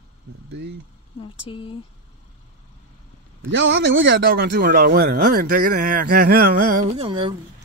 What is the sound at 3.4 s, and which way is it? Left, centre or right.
A man's voice, right.